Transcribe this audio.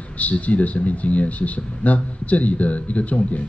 实际的生命经验是什么？那这里的一个重点。